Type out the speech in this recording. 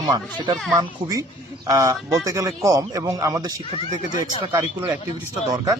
মান, সেটার মান খুবই বলতে গেলে কম এবং আমাদের শিক্ষার্থীদেরকে যে এক্সট্রা কারিকুলার অ্যাক্টিভিটিসটা দরকার।